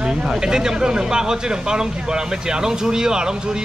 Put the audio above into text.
欸，这中卷200块，这两包拢去，无人欲食，拢处理好啊，拢处理。